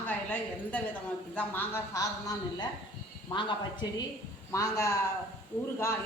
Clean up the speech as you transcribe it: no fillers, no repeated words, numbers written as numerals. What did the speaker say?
மாங்காயில் எந்த விதமாக இப்படி தான் மாங்காய் சாதம் தான் இல்லை, மாங்காய் பச்சடி, மாங்காய் ஊறுகாய்.